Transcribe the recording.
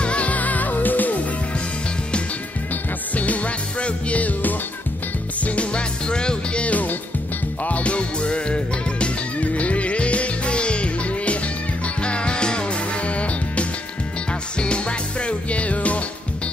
I seen right through you. I seen right through you all the way. I seen right through you.